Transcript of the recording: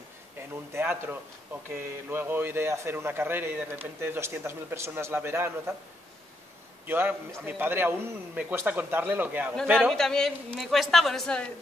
en un teatro, o que luego iré a hacer una carrera y de repente 200.000 personas la verán o tal. Yo a mi padre aún me cuesta contarle lo que hago. No, a mí también me cuesta, por eso.